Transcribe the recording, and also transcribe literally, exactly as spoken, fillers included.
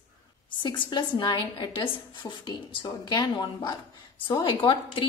six plus nine, it is fifteen. So again one bar. So I got three.